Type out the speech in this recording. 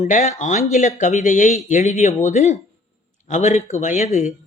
ஆங்கிலக் கவிதையை எழுதியபோது அவருக்கு வயது.